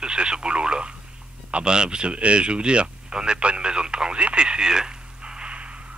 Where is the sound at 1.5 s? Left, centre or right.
Right.